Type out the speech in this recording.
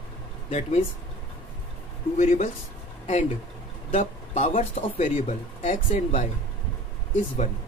That means two variables and the powers of variable x and y is 1.